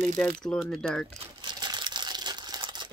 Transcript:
Really does glow in the dark.